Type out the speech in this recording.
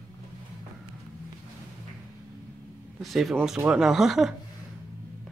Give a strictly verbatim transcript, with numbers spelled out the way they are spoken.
Let's see if it wants to work now.